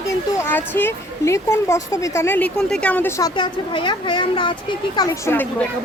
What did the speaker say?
কিন্তু আছে লিকন বস্ত্রবিতানে। লিকন থেকে আমাদের সাথে আছে ভাইয়া। ভাইয়া, আমরা আজকে কি কালেকশন দেখবো?